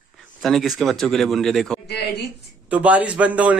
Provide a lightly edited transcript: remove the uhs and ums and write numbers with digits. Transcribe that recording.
पता नहीं किसके बच्चों के लिए बुन रही है, देखो। तो बारिश बंद होने।